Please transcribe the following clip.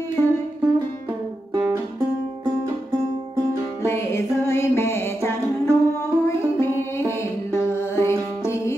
Lệ rơi mẹ chẳng nói nên lời, chỉ.